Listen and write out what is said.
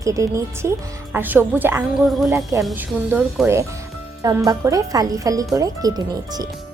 কেটে নিচ্ছি। আর সবুজ আঙ্গুরগুলাকে আমি সুন্দর করে লম্বা করে ফালি ফালি করে কেটে নিচ্ছি।